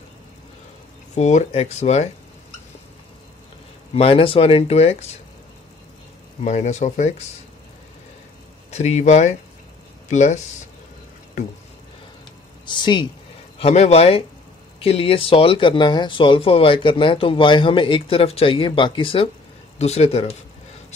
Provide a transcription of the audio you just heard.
4xy minus 1 into x minus of x 3y plus 2। C, हमें y के लिए solve करना है, solve for y करना है, तो y हमें एक तरफ चाहिए, बाकी सब दूसरे तरफ।